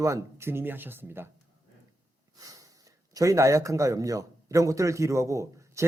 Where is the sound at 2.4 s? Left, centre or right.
Right.